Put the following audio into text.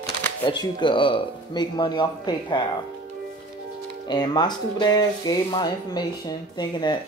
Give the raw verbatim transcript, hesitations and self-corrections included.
that you could uh, make money off of PayPal. And my stupid ass gave my information thinking that